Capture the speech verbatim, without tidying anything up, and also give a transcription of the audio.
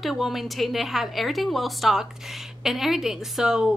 Well maintained. They have everything well stocked and everything. So.